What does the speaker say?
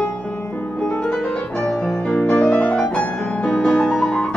(no speech)